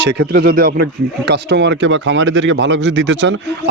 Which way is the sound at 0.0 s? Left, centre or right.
Right.